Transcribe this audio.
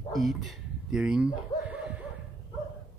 Eat during.